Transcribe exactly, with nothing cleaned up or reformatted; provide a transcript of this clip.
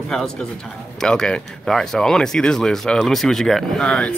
Pals because of time. Okay. All right. So I want to see this list. Uh, let me see what you got. All right.